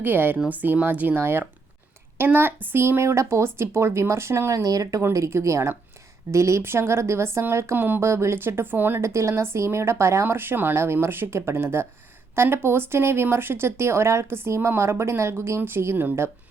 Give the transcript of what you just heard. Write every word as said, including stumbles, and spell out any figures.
യായിരുന്നു സീമ ജി നായർ. എന്നാൽ സീമയുടെ പോസ്റ്റ് ഇപ്പോൾ വിമർശനങ്ങൾ നേരിട്ടുകൊണ്ടിരിക്കുകയാണ്. ദിലീപ് ശങ്കർ ദിവസങ്ങൾക്ക് മുമ്പ് വിളിച്ചിട്ട് ഫോണെടുത്തില്ലെന്ന സീമയുടെ പരാമർശമാണ് വിമർശിക്കപ്പെടുന്നത്. തന്റെ പോസ്റ്റിനെ വിമർശിച്ചെത്തിയ ഒരാൾക്ക് സീമ മറുപടി നൽകുകയും ചെയ്യുന്നുണ്ട്.